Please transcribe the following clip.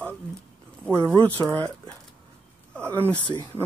Where the roots are at. Let me see.